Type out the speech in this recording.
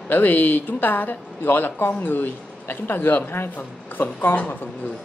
Bởi vì chúng ta đó gọi là con người là chúng ta gồm hai phần, phần con và phần người.